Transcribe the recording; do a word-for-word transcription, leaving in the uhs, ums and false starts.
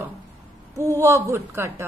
Poor woodcutter.